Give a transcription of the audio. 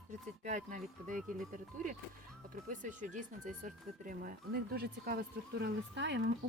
35 навіть по деякій літературі приписують, що дійсно цей сорт витримує. У них дуже цікава структура листа. Я вам